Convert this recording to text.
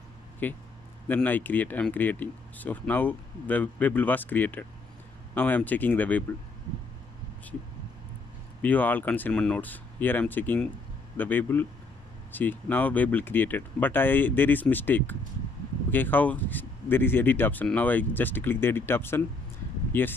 Okay, then I am creating. So now waybill was created. Now I am checking the waybill. See, view all consignment notes. Here I am checking the waybill. See, now waybill created, but there is mistake. Okay, how there is edit option. Now I just click the edit option. Here.